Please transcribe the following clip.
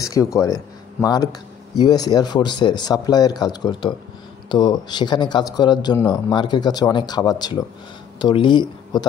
Rescue করে। Mark US এয়ারফোর্সের সাপ্লাইয়ের কাজ করতো। তো সেখানে কাজ করার জন্য মার্কের কাছে অনেক খাবার ছিল। তো লি ও।